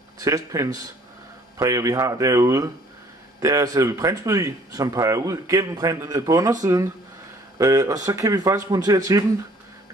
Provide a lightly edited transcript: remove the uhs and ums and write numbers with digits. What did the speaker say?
Testpins prikker vi har derude. Der sætter vi printspyd i, som peger ud gennem printet ned på undersiden. Og så kan vi faktisk montere chippen.